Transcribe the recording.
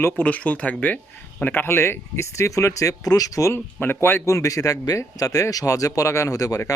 পুরুষ ফুল থাকবে, মানে কাঁঠালে স্ত্রী ফুলের চেয়ে পুরুষ ফুল মানে কয়েক গুণ বেশি থাকবে, যাতে সহজে পরাগায়ন হতে পারে।